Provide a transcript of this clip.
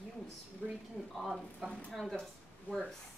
Views written on Vakhtangov's works.